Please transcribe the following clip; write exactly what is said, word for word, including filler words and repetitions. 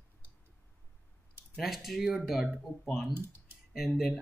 Rasterio dot open, and then.